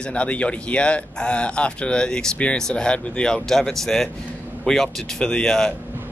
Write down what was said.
Another yachty here. After the experience that I had with the old davits there, we opted for the